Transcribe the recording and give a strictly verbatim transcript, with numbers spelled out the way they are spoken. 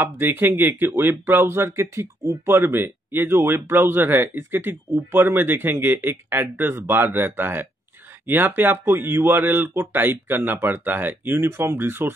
आप देखेंगे कि वेब ब्राउज़र के ठीक ऊपर में, ये जो वेब ब्राउज़र है इसके ठीक ऊपर में देखेंगे एक एड्रेस बार रहता है। यहाँ पे आपको U R L को टाइप करना पड़ता है, यूनिफॉर्म रिसोर्स।